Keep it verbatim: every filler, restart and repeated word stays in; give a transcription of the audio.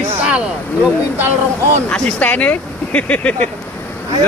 Pintal, telung pintal rong on. Asistene.